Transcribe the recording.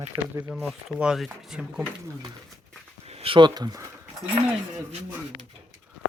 1,90 м важить під цим. Що там? Знімай, я зніму його.